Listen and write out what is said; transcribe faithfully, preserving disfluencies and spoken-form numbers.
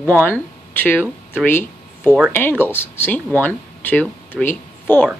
One, two, three, four angles. See? One, two, three, four.